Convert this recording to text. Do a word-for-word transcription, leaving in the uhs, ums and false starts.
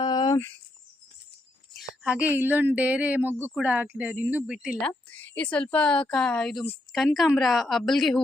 ಹಾಗೆ ಇಲ್ಲೊಂದು ಡೇರೆ ಮೊಗ್ಗು ಕೂಡ ಹಾಕಿದೆ, ಅದು ಇನ್ನೂ ಬಿಟ್ಟಿಲ್ಲ. ಈ ಸ್ವಲ್ಪ ಕ ಇದು ಕನಕಾಂಬ್ರ ಅಬ್ಬಲ್ಗೆ ಹೂವು.